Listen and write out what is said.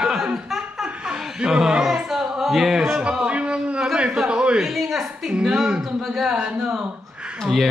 Di ba? Yes, oo. Yes. Yun ang ano eh, totoo eh. Feeling astig na, kumbaga, ano. Yes.